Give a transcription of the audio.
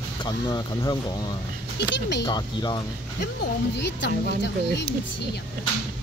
近啊，近香港啊，呢啲味，格爾冷。你望住啲陣味就已經唔似人。